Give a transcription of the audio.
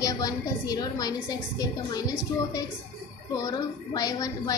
गया 1 का 0 और minus x square का -2 of x, 4 y1 y।